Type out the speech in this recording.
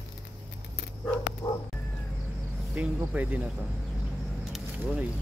Tingin ko pwede na to. Uy.